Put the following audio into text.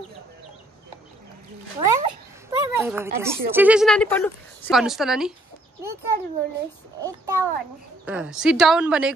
नानी पढ्नु भन्नुहोस् त नानी। सिट डाउन भनेको।